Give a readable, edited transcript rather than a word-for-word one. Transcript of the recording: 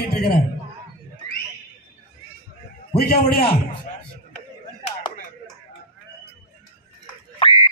இருக்கிறேன். குயிக்கா முடியா.